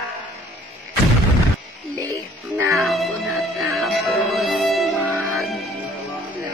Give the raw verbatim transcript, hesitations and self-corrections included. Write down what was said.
Late na ako natapos mag.